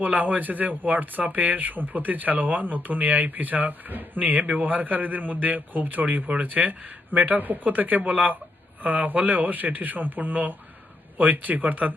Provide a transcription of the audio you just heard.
বলা হয়েছে যে হোয়াটসঅ্যাপে সম্প্রতি চালু হওয়া নতুন এআই ফিচার নিয়ে ব্যবহারকারীদের মধ্যে খুব ছড়িয়ে পড়েছে। মেটার পক্ষ থেকে বলা হলেও সেটি সম্পূর্ণ ঐচ্ছিক, অর্থাৎ।